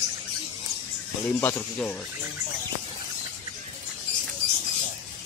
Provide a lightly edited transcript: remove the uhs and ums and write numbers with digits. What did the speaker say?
Melimpah terus, Bos.